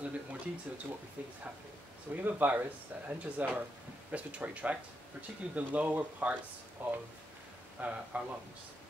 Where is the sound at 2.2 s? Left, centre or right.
Right.